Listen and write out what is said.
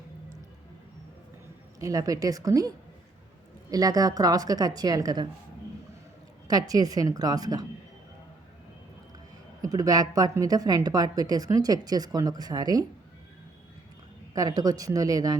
ఇలా పెట్టేసుకుని ఇలాగా క్రాస్గా కట్ చేయాలి కదా, కట్ చేసాను క్రాస్గా. ఇప్పుడు బ్యాక్ పార్ట్ మీద ఫ్రంట్ పార్ట్ పెట్టేసుకుని చెక్ చేసుకోండి ఒకసారి కరెక్ట్గా వచ్చిందో లేదా.